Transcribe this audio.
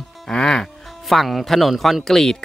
ฝั่งถนนคอนกรีต